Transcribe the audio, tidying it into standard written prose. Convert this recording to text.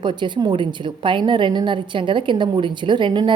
వచ్చేసి 3 ఇంచులు. పైన 2.5 ఇచ్చాం కదా, కింద 3 ఇంచులు. 2.5.